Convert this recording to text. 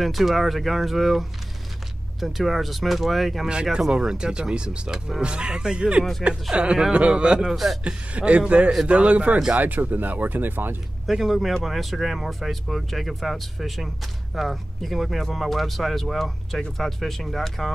Within 2 hours of Guntersville, within 2 hours of Smith Lake. I mean, I got come over and teach me some stuff. I think you're the one that's gonna have to show me. I don't know about no. If they're looking for a guide trip in that, where can they find you? They can look me up on Instagram or Facebook, Jacob Foutz Fishing. You can look me up on my website as well, jacobfoutsfishing.com.